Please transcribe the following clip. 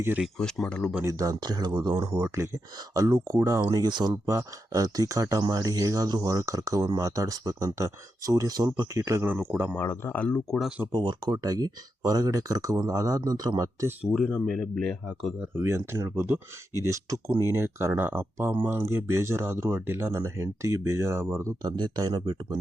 Request ಮಾಡಲು ಬಂದಿದ್ದ ಅಂತ ಹೇಳ್ಬೋದು ಅವನ ಹೋಟ್ಲಿಗೆ. ಅಲ್ಲೂ ಕೂಡ ಅವನಿಗೆ ಸ್ವಲ್ಪ ತಿಕ್ಕಾಟ ಮಾಡಿ ಹೇಗಾದರೂ ಹೊರಗೆ ಕರ್ಕೊಬಂದು ಮಾತಾಡಿಸ್ಬೇಕಂತ ಸೂರ್ಯ ಸ್ವಲ್ಪ ಕೀಟಲೆಗಳನ್ನು ಕೂಡ ಮಾಡಿದ್ರೆ ಅಲ್ಲೂ ಕೂಡ ಸ್ವಲ್ಪ ವರ್ಕೌಟ್ ಆಗಿ ಹೊರಗಡೆ ಕರ್ಕೊಬಂದು ಅದಾದ ನಂತರ ಮತ್ತೆ ಸೂರ್ಯನ ಮೇಲೆ ಬ್ಲೇ ಹಾಕೋದ ರವಿ ಅಂತ ಹೇಳ್ಬೋದು. ಇದೆಷ್ಟಕ್ಕೂ ನೀನೇ ಕಾರಣ, ಅಪ್ಪ ಅಮ್ಮನಿಗೆ ಬೇಜಾರಾದರೂ ಅಡ್ಡಿಲ್ಲ, ನನ್ನ ಹೆಂಡತಿಗೆ ಬೇಜಾರಾಗಬಾರ್ದು, ತಂದೆ ತಾಯಿನ ಬಿಟ್ಟು ಬಂದು.